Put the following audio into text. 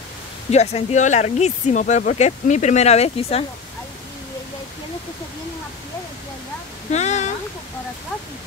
Yo he sentido larguísimo, pero porque es mi primera vez quizás. Hay quienes que se vienen a pie desde allá, de Naranjo para acá.